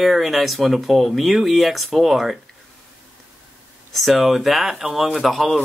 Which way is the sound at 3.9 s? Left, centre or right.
Centre.